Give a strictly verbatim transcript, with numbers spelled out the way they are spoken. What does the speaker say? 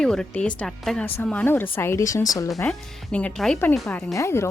ஒரு டேஸ்ட் அட்டகாசமான ஒரு சைட் டிஷ்ஷுன்னு சொல்லுவேன். நீங்கள் ட்ரை பண்ணி பாருங்கள். இது.